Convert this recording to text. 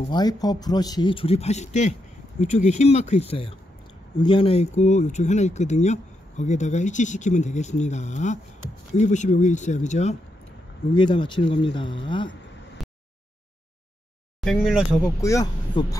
와이퍼 브러쉬 조립하실 때 이쪽에 흰 마크 있어요. 여기 하나 있고 이쪽에 하나 있거든요. 거기에다가 일치시키면 되겠습니다. 여기 보시면 여기 있어요. 그죠? 여기에다 맞추는 겁니다. 백밀러 접었고요.